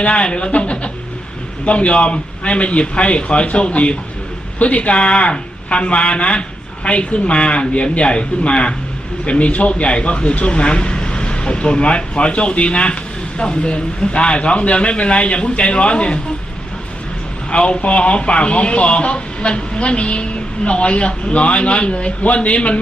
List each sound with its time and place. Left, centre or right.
0.0 s speech: left
17.5 s speech: left